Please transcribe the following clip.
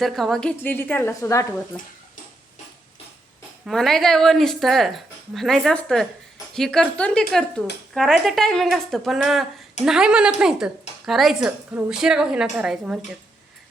तर कवा घेतलेली त्यांना सुद्धा आठवत नाही. म्हणायचं आहे व नुसतं म्हणायचं असतं, ही करतो आणि ते करतो, करायचं टायमिंग असतं, पण नाही म्हणत नाही तर करायचं, पण उशिरा का होईना करायचं म्हणतात.